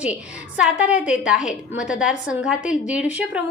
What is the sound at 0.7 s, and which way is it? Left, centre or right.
Speech, left.